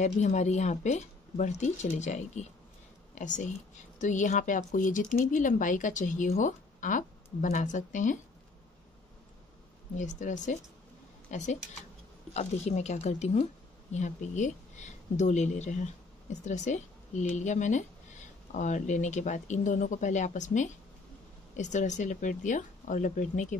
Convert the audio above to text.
भी हमारी यहाँ पे बढ़ती चली जाएगी ऐसे ही। तो यहाँ पे आपको ये जितनी भी लंबाई का चाहिए हो आप बना सकते हैं, ये इस तरह से ऐसे। अब देखिए मैं क्या करती हूँ, यहाँ पे ये दो ले ले रहे हैं, इस तरह से ले लिया मैंने। और लेने के बाद इन दोनों को पहले आपस में इस तरह से लपेट दिया और लपेटने के